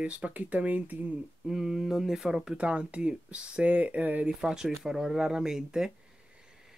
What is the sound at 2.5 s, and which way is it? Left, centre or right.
Speech, right.